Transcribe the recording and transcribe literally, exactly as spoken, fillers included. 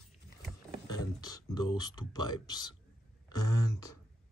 And those two pipes. And.